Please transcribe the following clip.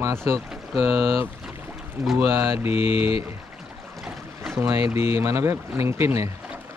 Masuk ke gua di sungai di mana Beb? Ningpin ya?